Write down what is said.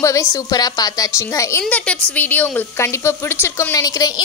ரொம்பவே சூப்பராக பார்த்தாச்சுங்க. இந்த டிப்ஸ் வீடியோ உங்களுக்கு கண்டிப்பாக பிடிச்சிருக்கும்னு நினைக்கிறேன்.